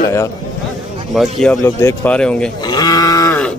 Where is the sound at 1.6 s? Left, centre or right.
Centre.